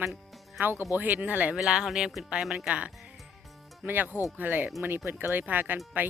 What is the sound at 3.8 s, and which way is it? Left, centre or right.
Speech, right.